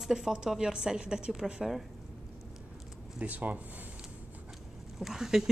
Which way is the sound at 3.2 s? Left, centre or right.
Right.